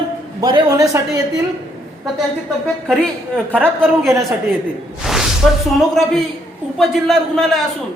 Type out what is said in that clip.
बरे होण्यासाठी येतील तर त्यांची तब्येत खरी खराब करून घेण्यासाठी येतील? पण सोनोग्राफी उपजिल्हा रुग्णालय असून.